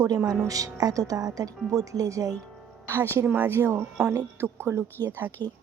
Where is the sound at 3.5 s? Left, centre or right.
Right.